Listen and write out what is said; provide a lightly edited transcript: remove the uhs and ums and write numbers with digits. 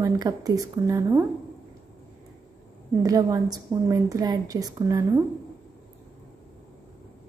1 cup తీసుకున్నాను. ఇందులో 1 spoon మెంతులు యాడ్ చేసుకున్నాను.